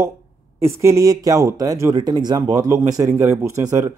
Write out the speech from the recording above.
इसके लिए क्या होता है, जो रिटन एग्जाम बहुत लोग मेरे से रिंग करके पूछते हैं, सर।